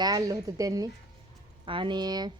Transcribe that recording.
आणलं होतं त्यांनी. आणि.